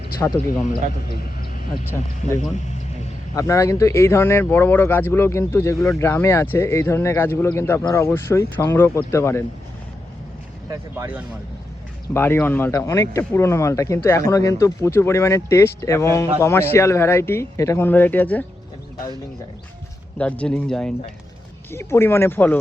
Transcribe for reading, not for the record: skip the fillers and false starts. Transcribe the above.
ছাতকি কমলা। আচ্ছা দেখুন, আপনারা কিন্তু এই ধরনের বড় বড় গাছগুলো কিন্তু যেগুলো ড্রামে আছে, এই ধরনের গাছগুলো কিন্তু আপনারা অবশ্যই সংগ্রহ করতে পারেন। এটা হচ্ছে বাড়িওয়ান মালটা। বাড়ি ওয়ান মালটা অনেকটা পুরনো মালটা, কিন্তু এখনও কিন্তু প্রচুর পরিমাণে টেস্ট এবং কমার্শিয়াল ভ্যারাইটি। এটা কোন ভ্যারাইটি আছে? দার্জিলিং জায়েন্ট। দার্জিলিং জায়েন্ট। কি পরিমাণে ফলন!